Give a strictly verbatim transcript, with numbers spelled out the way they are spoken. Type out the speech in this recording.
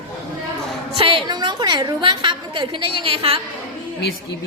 ใช่น้องๆคนไหนรู้บ้างครับ มันเกิดขึ้นได้ยังไงครับ มีสกี